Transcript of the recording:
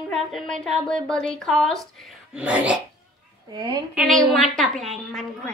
Minecraft in my tablet, but it costs money. Thank you. And I want to play Minecraft.